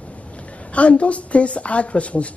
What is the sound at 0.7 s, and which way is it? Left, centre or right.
Speech, left.